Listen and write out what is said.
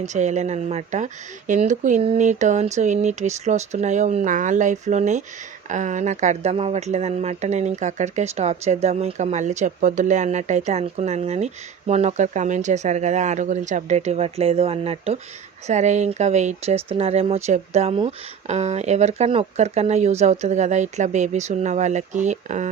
చేయలేను అనమాట. ఎందుకు ఇన్ని టర్న్స్, ఇన్ని ట్విస్ట్లు వస్తున్నాయో నా లైఫ్లోనే నాకు అర్థం అవ్వట్లేదు అనమాట. నేను ఇంకా అక్కడికే స్టాప్ చేద్దాము, ఇంకా మళ్ళీ చెప్పొద్దులే అన్నట్టయితే అనుకున్నాను. కానీ మొన్న ఒకరు కమెంట్ చేశారు కదా, ఆరు గురించి అప్డేట్ ఇవ్వట్లేదు అన్నట్టు. సరే ఇంకా వెయిట్ చేస్తున్నారేమో చెప్దాము, ఎవరికన్నా ఒక్కరికన్నా యూజ్ అవుతుంది కదా ఇట్లా బేబీస్ ఉన్న వాళ్ళకి.